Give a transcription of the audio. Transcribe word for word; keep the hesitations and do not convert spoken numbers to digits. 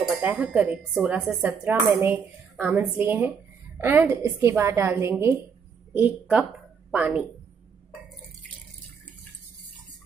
बताया है करीब सोलह से सत्रह मैंने आमंड्स लिए हैं। एंड इसके बाद डाल देंगे एक कप पानी।